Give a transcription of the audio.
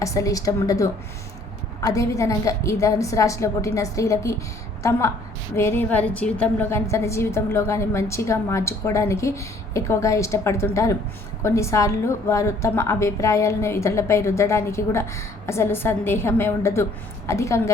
అసలు ఇష్టం ఉండదు. అదేవిధంగా ఈ ధనుసు రాశిలో పుట్టిన స్త్రీలకి తమ వేరే వారి జీవితంలో కానీ తన జీవితంలో కానీ మంచిగా మార్చుకోవడానికి ఎక్కువగా ఇష్టపడుతుంటారు. కొన్నిసార్లు వారు తమ అభిప్రాయాలను ఇతరులపై రుద్దడానికి కూడా అసలు సందేహమే ఉండదు. అధికంగా.